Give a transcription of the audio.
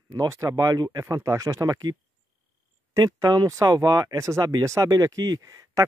Nosso trabalho é fantástico. Nós estamos aqui tentando salvar essas abelhas. Essa abelha aqui está